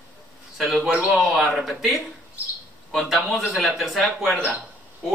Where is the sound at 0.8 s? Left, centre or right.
Centre.